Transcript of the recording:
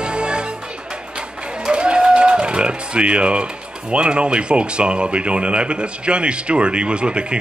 That's the one and only folk song I'll be doing tonight, but that's Johnny Stewart. He was with the King.